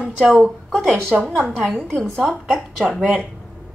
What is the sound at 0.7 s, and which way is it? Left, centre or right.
Speech, centre.